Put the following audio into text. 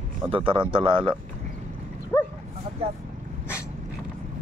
Matataranta lalo.